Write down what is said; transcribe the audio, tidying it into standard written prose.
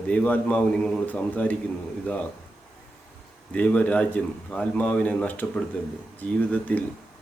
ദൈവാത്മാവ് നിങ്ങളോട് സംസാരിക്കുന്നു. ഇതാ ദൈവരാജ്യം. ആത്മാവിനെ നഷ്ടപ്പെടുത്തരുത്. ജീവിതത്തിൽ.